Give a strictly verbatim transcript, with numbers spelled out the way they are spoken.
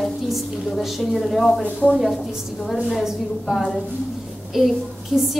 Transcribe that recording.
Artisti, dover scegliere le opere con gli artisti, doverle sviluppare e che sia.